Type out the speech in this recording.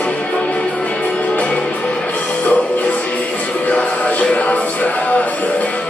To měsíc ukáže nám stráže.